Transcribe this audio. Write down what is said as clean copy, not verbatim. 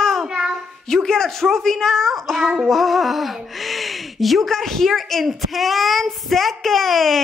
You get a trophy now? Yeah. Oh, wow. You got here in 10 seconds.